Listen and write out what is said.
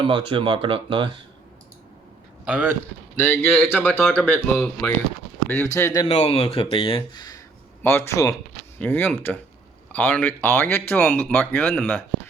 Bakıyorum arkadaşlar. Evet. Denge etabı takip etmeyi unutmayın. Benim teyzem olmalı köpeği. Batu. Görüyor musun? Ağrı bak gördün mü?